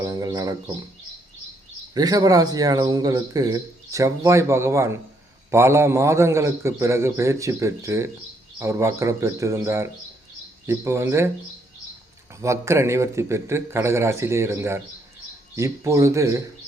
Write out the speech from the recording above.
பலன்கள் நடக்கும். ரிஷபராசியான உங்களுக்கு செவ்வாய் பகவான் பல மாதங்களுக்கு பிறகு பயிற்சி பெற்று அவர் வக்கரம் பெற்றிருந்தார். இப்போ வக்கர நிவர்த்தி பெற்று கடகராசியிலே இருந்தார். இப்பொழுது